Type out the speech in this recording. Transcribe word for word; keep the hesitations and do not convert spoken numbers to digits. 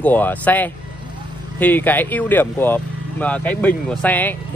Của xe thì cái ưu điểm của cái bình của xe ấy,